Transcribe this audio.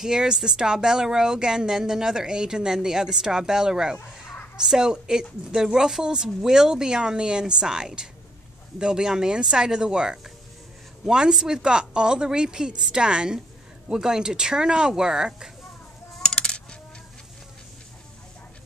Here's the Starbella row again, then another 8, and then the other Starbella row. So the ruffles will be on the inside. They'll be on the inside of the work. Once we've got all the repeats done, we're going to turn our work.